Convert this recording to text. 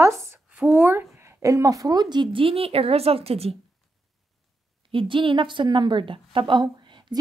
Plus 4 المفروض يديني ال result دي، يديني نفس ال number ده. طب اهو.